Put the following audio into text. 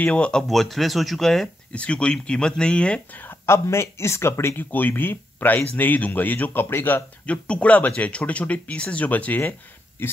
ये वो अब वर्थलेस हो चुका है, इसकी कोई कीमत नहीं है। अब मैं इस कपड़े की कोई भी प्राइस नहीं दूंगा। ये जो कपड़े का जो टुकड़ा बचा है, छोटे छोटे पीसेस जो बचे हैं,